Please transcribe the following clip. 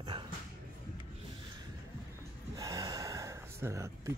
It's not a big.